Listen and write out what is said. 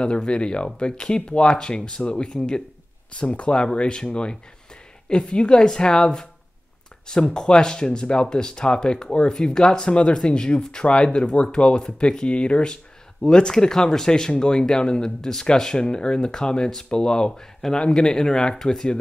Another video, but keep watching so that we can get some collaboration going. If you guys have some questions about this topic, or if you've got some other things you've tried that have worked well with the picky eaters, let's get a conversation going down in the discussion or in the comments below, and I'm going to interact with you.